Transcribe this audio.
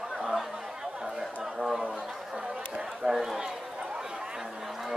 Ta lĕ ta rô, ta lĕ.